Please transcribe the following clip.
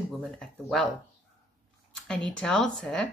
Woman at the well. And he tells her